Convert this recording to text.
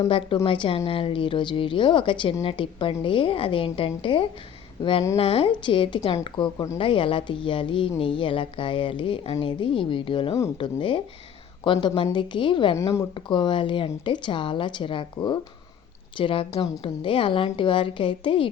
Back to my channel. ఈరోజు video ఒక చిన్న టిప్ అండి. అదేంటంటే వెన్న చేతికి అంటుకోకుండా ఎలా తీయాలి, నెయ్యి ఎలా కాయాలి అనేది ఈ వీడియోలో ఉంటుంది. కొంతమందికి వెన్న ముట్టుకోవాలి అంటే చాలా చిరాకుగా ఉంటుంది. అలాంటి వారికి అయితే ఈ